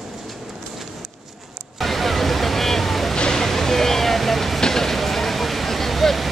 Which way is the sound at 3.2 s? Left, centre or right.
Centre.